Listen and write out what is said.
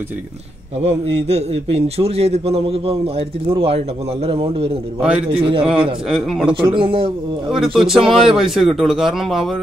വെച്ചിരിക്കുന്നത്. അപ്പം ഇത് ഇപ്പൊ ഇൻഷൂർ ചെയ്ത് ഇപ്പൊ നമുക്കിപ്പോ 1200 വാഴയുണ്ട്. അപ്പൊ നല്ലൊരു എമൗണ്ട് വരുന്നുണ്ട്. ഒരുപാട് പൈസ ഇനി ഇറക്കിയതാണ്. ഇൻഷൂറിൽ നിന്ന് ഒരു തുച്ഛമായ പൈസ കിട്ടുള്ളൂ. കാരണം അവർ